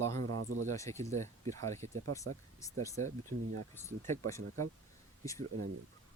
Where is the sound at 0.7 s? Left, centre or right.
Centre.